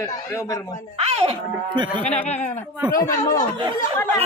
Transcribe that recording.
Re-over mo. Ay! Kana. Re-over mo.